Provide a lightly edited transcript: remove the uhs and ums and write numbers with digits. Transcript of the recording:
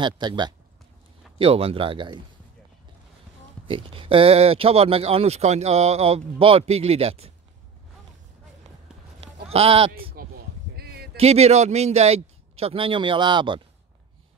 Mehettek be. Jó van, drágáim. Így. Csavard meg, Anuska, a bal piglidet. Hát, kibírod, mindegy, csak ne nyomj a lábad.